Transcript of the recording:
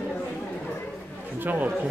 괜찮은 거.